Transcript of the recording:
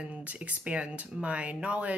And expand my knowledge.